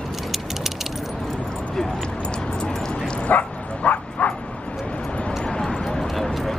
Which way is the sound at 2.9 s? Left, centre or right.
Left.